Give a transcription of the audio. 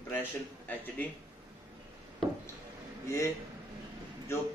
Impression HD। ये जो।